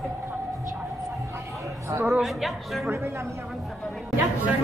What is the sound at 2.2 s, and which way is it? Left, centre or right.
Speech, centre.